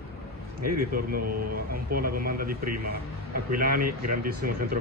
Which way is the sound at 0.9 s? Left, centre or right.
Right.